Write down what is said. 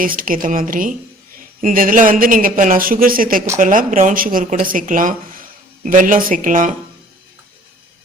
டேஸ்ட்டுக்கு ஏற்ற மாதிரி. இந்த இதில் வந்து நீங்கள் இப்போ நான் சுகர் சேர்த்ததுக்கு பதிலாக ப்ரௌன் சுகர் கூட சேர்க்கலாம், வெல்லம் சேர்க்கலாம்.